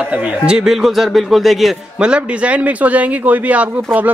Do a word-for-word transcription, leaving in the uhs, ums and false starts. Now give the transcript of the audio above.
आता है भैया। जी बिल्कुल सर बिल्कुल। देखिए मतलब डिजाइन मिक्स हो जाएंगी, कोई भी आपको प्रॉब्लम।